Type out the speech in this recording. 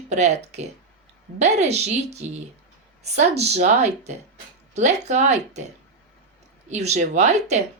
Предки. Бережіть її, саджайте, плекайте і вживайте.